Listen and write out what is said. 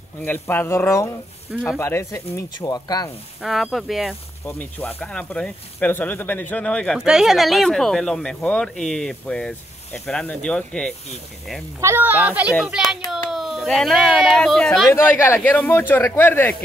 En el padrón aparece Michoacán. Ah, pues bien. O Michoacán, por ahí. Pero saludos, bendiciones, oiga. Usted dice en el info. De lo mejor y pues esperando en Dios que y queremos. Saludos, feliz cumpleaños. De nada, gracias. Saludos, oiga, la quiero mucho. Recuerde que.